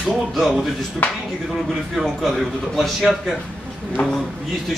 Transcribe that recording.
То, да, вот эти ступеньки, которые были в первом кадре, вот эта площадка. Есть.